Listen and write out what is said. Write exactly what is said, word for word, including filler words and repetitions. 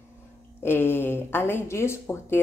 É, além disso, por ter